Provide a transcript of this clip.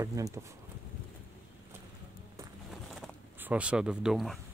Фрагментов фасадов дома.